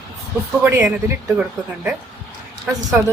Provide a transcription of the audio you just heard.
ഉപ്പുപൊടി ഞാനതിൽ ഇട്ട് കൊടുക്കുന്നുണ്ട്. അപ്പോൾ